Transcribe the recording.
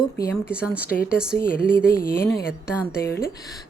PM Kisan status ಎಲ್ಲಿದೆ, ಏನು ಎತ್ತ ಅಂತ ಹೇಳಿ.